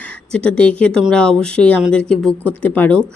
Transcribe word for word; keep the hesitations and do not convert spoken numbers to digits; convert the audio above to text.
যেটা দেখে তোমরা অবশ্যই আমাদেরকে বুক করতে পারো।